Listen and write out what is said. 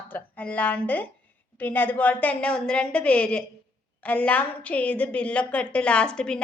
അല്ലാണ്ട് പിന്നെ അതുപോലെ തന്നെ ഒന്ന് രണ്ട് പേര് എല്ലാം ചെയ്ത് ബില്ലൊക്കെ ഇട്ട് ലാസ്റ്റ് പിന്നെ.